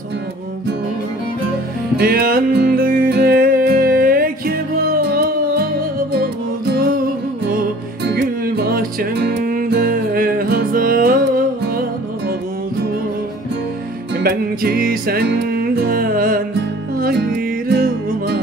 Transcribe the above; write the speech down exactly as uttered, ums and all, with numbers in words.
Oldu. Yandı yürek kebap oldu, gül bahçemde hazan oldu. Ben ki senden ayrılmam.